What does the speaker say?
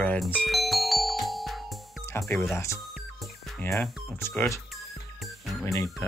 Brains. Happy with that? Yeah, looks good. I think we need